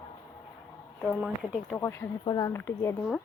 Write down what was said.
তো মাংসটি একটু কষানোর পর আলুটি দিয়ে দিব।